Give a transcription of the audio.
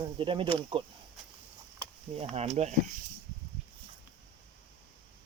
จะได้ไม่โดนกด มีอาหารด้วย